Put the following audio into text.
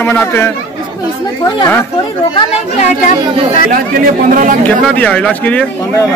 मनाते हैं। इसमें थोड़ी रोका नहीं गया है क्या? इलाज के लिए 15 लाख। कितना दिया इलाज के लिए?